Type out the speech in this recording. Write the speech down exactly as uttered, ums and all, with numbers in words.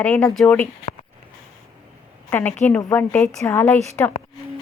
సరైన జోడి. తనకి నువ్వంటే చాలా ఇష్టం.